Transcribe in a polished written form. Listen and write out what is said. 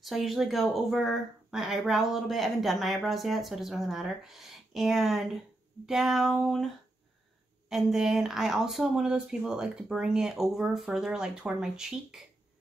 So I usually go over my eyebrow a little bit. I haven't done my eyebrows yet, so it doesn't really matter. And down. And then I also am one of those people that like to bring it over further, like toward my cheek.